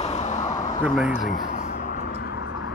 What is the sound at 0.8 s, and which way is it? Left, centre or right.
Speech, centre.